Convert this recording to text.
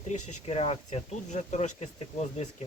Трішечки реакція, тут вже трошки стекло з дисків.